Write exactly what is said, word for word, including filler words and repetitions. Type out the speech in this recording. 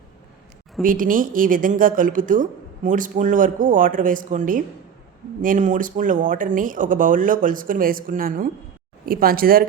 వీటిని ఈ విధంగా కలుపుతూ మూడు స్పూన్ల వరకు వాటర్ వేసుకోండి. నేను మూడు స్పూన్ల వాటర్ని ఒక బౌల్లో కొలుసుకొని వేసుకున్నాను. ఈ పంచదార.